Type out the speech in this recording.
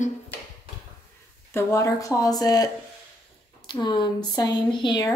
The water closet, same here.